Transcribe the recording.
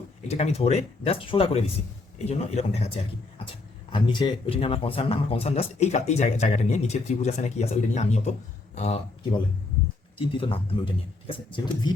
এটাকে আমি ধরে জাস্ট সোজা করে দিছি, এই জন্য এরকম দেখাচ্ছে আর কি। আচ্ছা, আর নিচে ওইটা নিয়ে আমার কনসার্ন না, আমার কনসার্ন জাস্ট এই জায়গাটা নিয়ে, নিচে ত্রিভুজ আছে না কি আছে ওইটা নিয়ে আমি অত কি বলে চিন্তিত না আমি ওইটা নিয়ে, ঠিক আছে? যেহেতু ভি।